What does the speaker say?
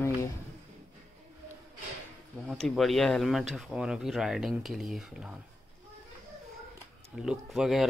ये बहुत ही बढ़िया हेलमेट है और अभी राइडिंग के लिए फ़िलहाल लुक वगैरह।